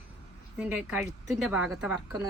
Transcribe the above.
ഇതിന്റെ കഴുത്തിന്റെ ഭാഗത്തെ വർക്കൊന്ന്.